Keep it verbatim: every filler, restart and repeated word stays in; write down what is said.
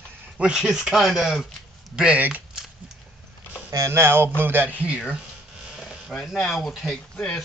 Which is kind of big. And now I'll move that here. Right now we'll take this.